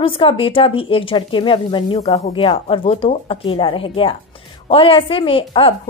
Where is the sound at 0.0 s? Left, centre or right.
Centre.